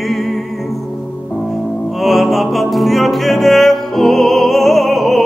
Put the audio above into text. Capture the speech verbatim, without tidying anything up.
A la patria que dejó.